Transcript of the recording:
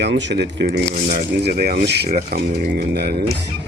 Yanlış adetli ürün gönderdiniz ya da yanlış rakamlı ürün gönderdiniz.